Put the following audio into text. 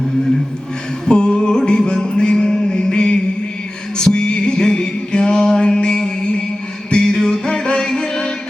ഓടി വന്നെന്നെ സ്വീകരിക്കാൻ നീ തിരുനടയിൽ.